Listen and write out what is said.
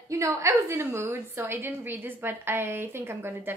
You know, I was in a mood, so I didn't read this, but I think I'm gonna definitely